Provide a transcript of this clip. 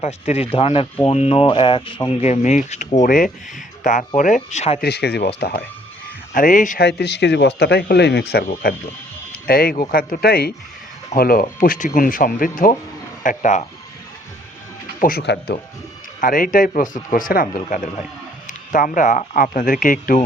28-30 ধরনের পণ্য একসঙ্গে মিক্সড করে তারপরে 37 কেজি বস্তা হয়। আর এই 37 কেজি বস্তাটাই হলো এই মিক্সার গোখাদ্য। এই গোখাদ্যটাই হলো পুষ্টিগুণ সমৃদ্ধ একটা পশুখাদ্য। আর এইটাই প্রস্তুত করছেন আব্দুল কাদের ভাই। তো আমরা আপনাদেরকে একটু